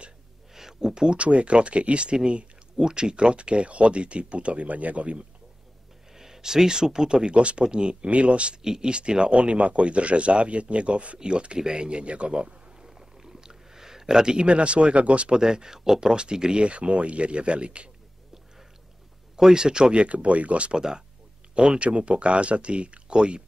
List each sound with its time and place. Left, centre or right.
0.6 s a sound: centre
1.1 s speech: right
6.1 s speech: centre; by 8.5 s right
8.6 s speech: right
8.9 s speech: right
9.4 s a man's voice: right
11.1 s speech: right
12.8 s a sound: centre; by 15.3 s right
15.3 s speech: right
16.6 s speech: right
19.3 s speech: right
20.1 s a man's voice: right
20.7 s speech: right
21.7 s speech: right